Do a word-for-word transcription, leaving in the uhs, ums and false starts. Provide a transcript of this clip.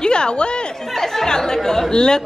You got what? She got liquor. Liquor.